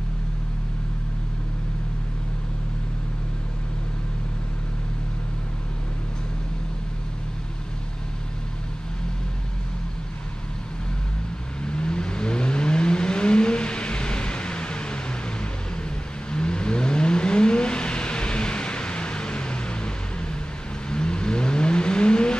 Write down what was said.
(no speech)